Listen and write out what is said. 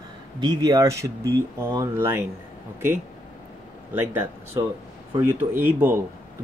DVR should be online, okay, like that. So for you to able to